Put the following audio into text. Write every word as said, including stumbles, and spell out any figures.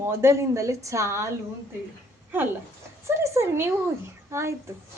ಮೊದಲಿಂದಲೇ ಚಾಲು ಅಂತೇಳಿ ಅಲ್ಲ. ಸರಿ ಸರಿ, ನೀವು ಹೋಗಿ, ಆಯಿತು.